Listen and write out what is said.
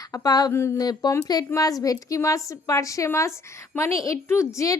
Pomfret মাছ, ভেটকি মাছ, পার্শে মাছ, মানে A to Z।